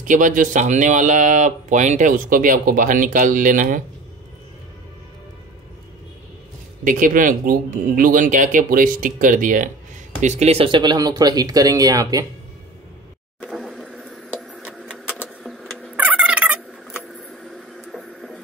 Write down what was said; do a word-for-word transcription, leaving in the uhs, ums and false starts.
इसके बाद जो सामने वाला पॉइंट है उसको भी आपको बाहर निकाल लेना है। देखिए friend, glue glue gun क्या किया, पूरे स्टिक कर दिया है। तो इसके लिए सबसे पहले हम लोग थोड़ा हीट करेंगे यहाँ पे।